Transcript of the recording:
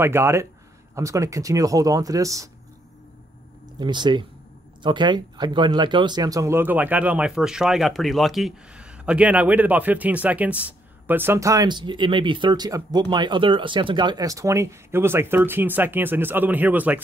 I got it. I'm just going to continue to hold on to this. Let me see. Okay, I can go ahead and let go. Samsung logo. I got it on my first try. I got pretty lucky. Again, I waited about 15 seconds, but sometimes it may be 13. With my other Samsung Galaxy S20, it was like 13 seconds, and this other one here was like